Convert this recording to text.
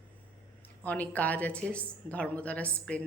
অনেক কাজ আছে, ধর্মতলা।